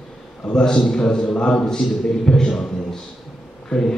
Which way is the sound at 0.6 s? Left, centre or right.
Centre.